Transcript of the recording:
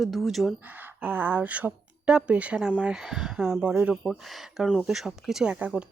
দুজন, আর সবটা প্রেশার আমার বরের ওপর, কারণ ওকে সব কিছু একা করতে।